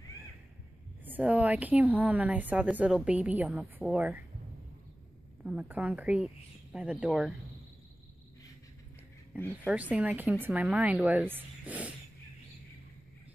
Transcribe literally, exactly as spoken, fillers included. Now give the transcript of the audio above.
So I came home and I saw this little baby on the floor, on the concrete by the door. And the first thing that came to my mind was,